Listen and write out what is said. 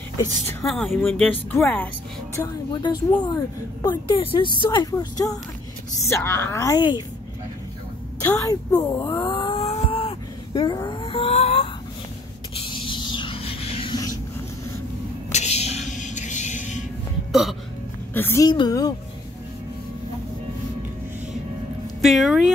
It's time when there's grass, time when there's water, but this is Cypher's time. Cypher! Time for... A Z move. Fury.